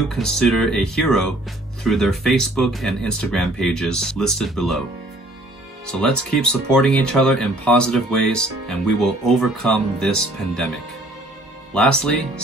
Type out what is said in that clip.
Consider a hero through their Facebook and Instagram pages listed below. So let's keep supporting each other in positive ways, and we will overcome this pandemic. Lastly,